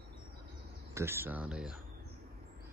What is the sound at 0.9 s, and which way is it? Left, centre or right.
Speech, centre.